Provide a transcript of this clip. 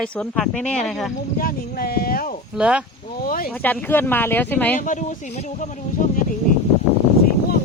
สวนผักแน่ๆนะคะ มาอยู่มุมย่าหนิงแล้ว เหรอ โอ้ย พระจันทร์เคลื่อนมาแล้วใช่ไหม มาดูสิมาดูเข้ามาดูช่องย่าหนิงนี่สีม่วง